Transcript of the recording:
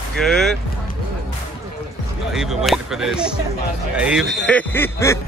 Good. Oh, he been waiting for this. Hey,